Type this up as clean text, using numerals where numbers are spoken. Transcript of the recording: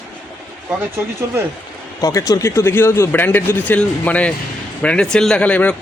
ককের চৌকি চলবে? ককের চরকি একটু দেখিয়ে দাও। ব্র্যান্ডেড যদি সেল, মানে ব্র্যান্ডেড সেল দেখালে এবারে।